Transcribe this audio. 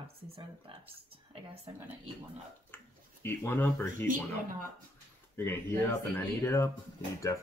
These are the best. I guess I'm going to eat one up. Eat one up or heat one up? Heat one up. You're going to heat it up and then eat it up? You definitely.